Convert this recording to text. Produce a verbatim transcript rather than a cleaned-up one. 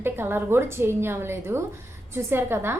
అంటే కలర్ కూడా చేంజ్ అవ్వలేదు, చూసారు కదా.